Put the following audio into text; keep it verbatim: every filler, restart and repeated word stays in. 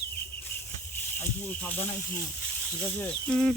আইসু, সাবধানে আইসু, ঠিক আছে? হুম।